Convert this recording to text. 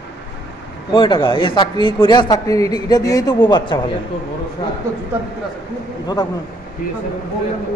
কয় টাকা? এই চাকরি করিয়া চাকরি এটা দিয়েই তো বউ বাচ্চা ভালো। জুতা খুলুন।